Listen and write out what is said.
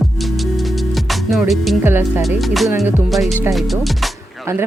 ನೋಡಿ, pink colour sari. ಇದು ನನಗೆ ತುಂಬ ಇಷ್ಟ ಆಯಿತು. ಅಂದರೆ.